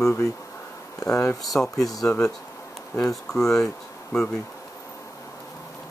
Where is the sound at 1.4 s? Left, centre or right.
Centre.